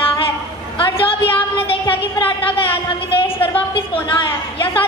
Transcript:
है। और जो भी आपने देखा कि फराटा गया था विदेश और वापस कौन आया, या।